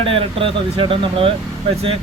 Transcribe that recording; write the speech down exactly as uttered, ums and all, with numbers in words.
Director Satheesh ചേട്ടൻ നമ്മളെ വെച്ച്.